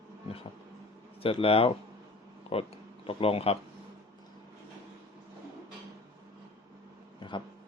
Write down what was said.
นะครับ เสร็จแล้ว กดตกลงครับ นะครับ